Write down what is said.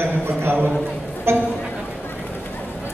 Ng pagkaon. Pag